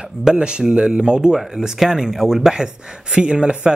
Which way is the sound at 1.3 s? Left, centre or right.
Centre.